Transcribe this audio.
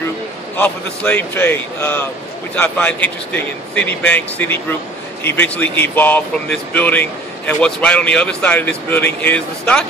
Off of the slave trade, which I find interesting. And Citibank, Citigroup eventually evolved from this building, and what's right on the other side of this building is the stock